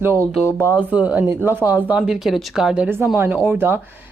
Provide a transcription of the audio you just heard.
Olduğu bazı, hani laf ağızdan bir kere çıkar deriz ama hani orada.